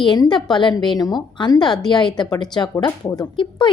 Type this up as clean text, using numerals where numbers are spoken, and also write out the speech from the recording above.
எந்த பலன் வேணுமோ அந்த அத்தியாயத்தை படிச்சா கூட போதும். இப்போ